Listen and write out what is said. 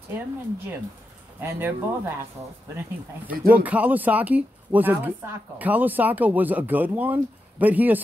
Tim and Jim. And they're both assholes, but anyway. Well, Kawasaki was Colasacco was a good one, but he